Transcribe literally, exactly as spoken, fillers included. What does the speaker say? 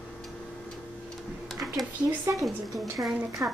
After a few seconds, you can turn the cup.